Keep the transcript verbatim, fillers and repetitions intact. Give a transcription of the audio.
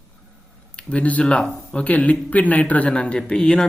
Venezuela. Okay, liquid nitrogen అని చెప్పి ఈనాడు.